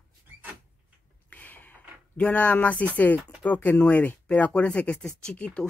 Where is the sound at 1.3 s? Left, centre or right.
Left.